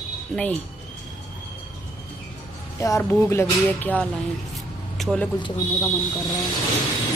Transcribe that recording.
नहीं यार भूख लग रही है, क्या लाएं, छोले कुलचे खाने का मन कर रहा है।